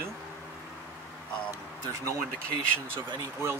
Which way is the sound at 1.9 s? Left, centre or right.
Right.